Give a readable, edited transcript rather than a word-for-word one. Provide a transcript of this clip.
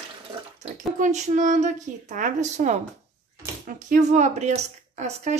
Tá aqui. Continuando aqui, tá, pessoal? Aqui eu vou abrir as caixinhas.